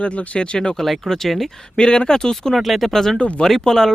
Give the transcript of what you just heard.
Share చేయండి, ఒక like కూడా చేయండి. మీరు కనుక చూసుకున్నట్లయితే ప్రజెంట్ వరి పొలాలలో.